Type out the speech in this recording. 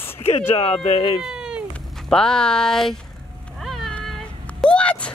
Good job, babe. Bye. Bye. What?